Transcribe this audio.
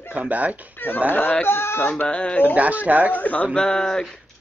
Come back. Come back. Come back. Some dash attacks. Come back.